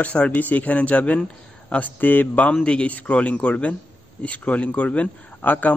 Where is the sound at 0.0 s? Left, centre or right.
Centre.